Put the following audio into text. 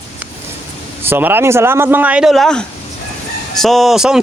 So maraming salamat mga idol ha. So.